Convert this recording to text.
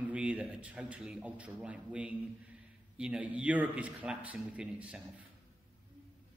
Hungary that are totally ultra right wing. You know, Europe is collapsing within itself.